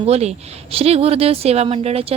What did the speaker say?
हिंगोली श्री गुरुदेव सेवा मंडळाच्या.